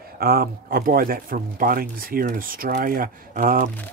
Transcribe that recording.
I buy that from Bunnings here in Australia.